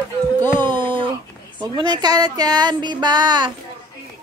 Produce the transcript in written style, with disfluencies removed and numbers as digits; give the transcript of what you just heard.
Go! Huwag mo na ikalat yan, Biba!